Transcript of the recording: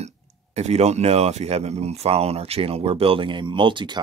If you don't know, if you haven't been following our channel, we're building a